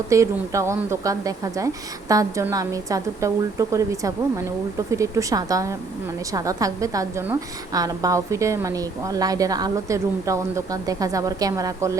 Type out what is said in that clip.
রুমটা অন্ধকার দেখা যায়, তার জন্য আমি চাদরটা উল্টো করে বিছাবো, মানে উল্টো ফিটে একটু সাদা, মানে সাদা থাকবে তার জন্য। আর বাও ফিটে মানে লাইটের আলোতে রুমটা অন্ধকার দেখা যায়, আবার ক্যামেরা করলে।